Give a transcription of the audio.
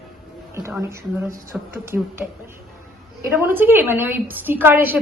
এটা অনেক সুন্দর হয়েছে, ছোট্ট কিউট টাইপের। এটা মনে হচ্ছে কি মানে ওই স্টিকার এসে।